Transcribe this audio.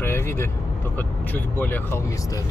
Виды, только чуть более холмистые.